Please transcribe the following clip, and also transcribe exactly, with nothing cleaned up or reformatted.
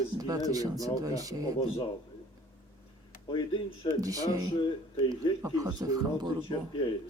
dwa tysiące dwudziestego pierwszego. Dzisiaj obchodzę w Hamburgu.